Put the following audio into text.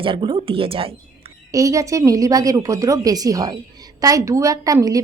ফার্টিলাইজারগুলোও দিয়ে যায়। এই গাছে মিলিবাগের উপদ্রব বেশি হয়, তাই দু একটা।